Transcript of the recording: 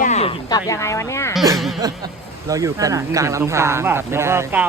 กลับยังไงวะเนี่ย เราอยู่กันกลางลำธารกลับไม่ได้ แล้วก็ก้าว